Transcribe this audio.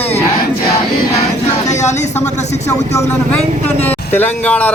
చేయాలి సమగ్ర శిక్ష ఉద్యోగులను వెంటనే. తెలంగాణ.